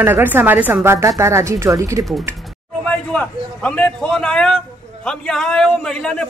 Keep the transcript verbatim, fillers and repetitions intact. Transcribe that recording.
नगर से हमारे संवाददाता राजीव जौली की रिपोर्ट। हुआ, हमें फोन आया, हम यहाँ आए, वो महिला ने।